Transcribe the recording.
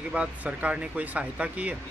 के बाद सरकार ने कोई सहायता की है?